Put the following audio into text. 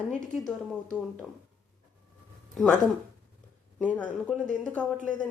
అన్నిటికీ దూరం అవుతూ ఉంటాం. మతం నేను అనుకున్నది ఎందుకు అవ్వట్లేదని.